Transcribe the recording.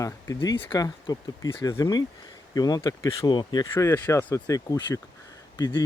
Підрізка, тобто після зими, і воно так пішло. Якщо я зараз оцей кущик підріжу,